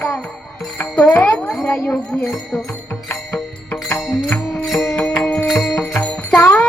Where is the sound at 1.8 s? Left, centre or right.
Left.